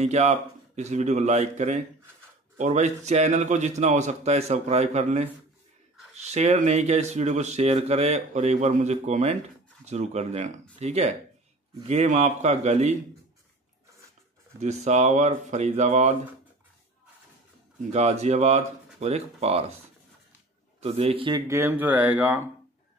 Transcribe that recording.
क्या आप इस वीडियो को लाइक करें और भाई चैनल को जितना हो सकता है सब्सक्राइब कर लें। शेयर नहीं किया इस वीडियो को शेयर करें और एक बार मुझे कमेंट जरूर कर देना, ठीक है। गेम आपका गली, दिसावर, फरीदाबाद, गाजियाबाद और एक पारस। तो देखिए गेम जो रहेगा।